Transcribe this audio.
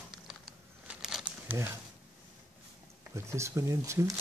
Yeah. Put this one in too.